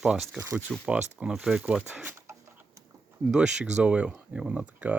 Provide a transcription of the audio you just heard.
Пастках. Оцю пастку, наприклад, дощик залив, і вона така.